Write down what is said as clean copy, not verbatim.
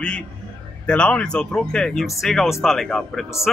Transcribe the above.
Delavnic za otroke in vsega ostalega. Predvsem.